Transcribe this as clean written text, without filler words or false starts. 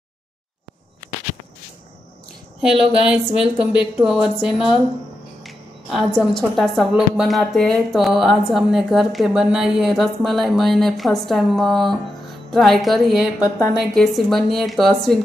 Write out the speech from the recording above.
Hello guys, welcome back to our channel. आज हम छोटा सा व्लॉग बनाते हैं। तो आज हमने घर पे बनाई है रसमलाई। मैंने first time try करी है, पता नहीं कैसी बनी है। तो अश्विन।